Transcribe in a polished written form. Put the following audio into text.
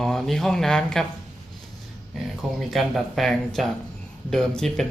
อ๋อนี่ห้องน้ำครับ คงมีการดัดแปลงจากเดิมที่เป็น